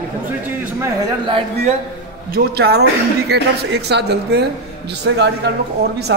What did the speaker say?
दूसरी चीज़, इसमें hazard light भी है, जो चारों इंडिकेटर्स एक साथ जलते हैं, जिससे गाड़ी का लुक और भी।